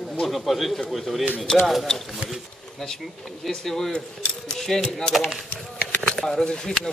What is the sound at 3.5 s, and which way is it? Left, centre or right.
Speech, centre.